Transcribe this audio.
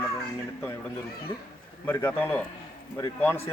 నిమిత్తం ఇవ్వడం జరుగుతుంది. మరి గతంలో మరి కోనసీమ.